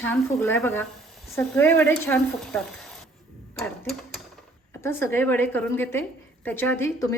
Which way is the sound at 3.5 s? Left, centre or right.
Centre.